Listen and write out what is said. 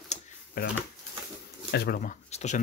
Pero no, es broma. Esto se